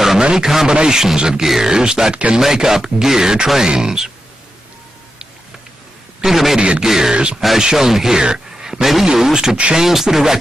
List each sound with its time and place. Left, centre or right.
0.2 s a man's voice: centre
6.2 s a man's voice: centre
8.2 s a sound: centre
8.8 s a man's voice: centre